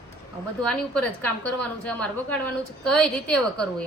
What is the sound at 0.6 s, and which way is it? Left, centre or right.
A woman's voice, centre.